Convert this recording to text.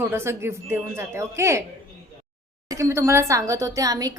छोटंसं गिफ्ट देऊन जाते. ओके, की मी तुम्हाला सांगत होते, आम्ही.